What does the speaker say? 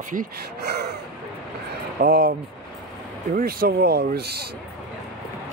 It was just overall, it was.